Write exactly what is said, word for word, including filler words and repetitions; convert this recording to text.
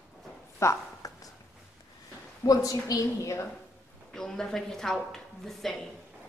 Fact. Once you've been here, you'll never get out the same.